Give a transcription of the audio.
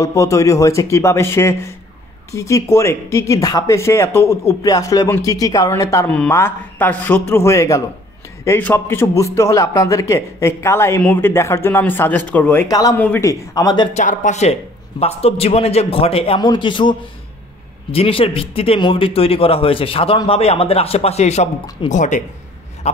গল্প তৈরি হয়েছে, কিভাবে সে কি কি করে, কি কি ধাপে সে এত উপরে আসলো এবং কি কি কারণে তার মা তার শত্রু হয়ে গেল, এই সব কিছু বুঝতে হলে আপনাদেরকে এই কালা এই মুভিটি দেখার জন্য আমি সাজেস্ট করব। এই কালা মুভিটি আমাদের চারপাশে বাস্তব জীবনে যে ঘটে এমন কিছু জিনিসের ভিত্তিতে এই মুভিটি তৈরি করা হয়েছে। সাধারণভাবেই আমাদের আশেপাশে এইসব ঘটে।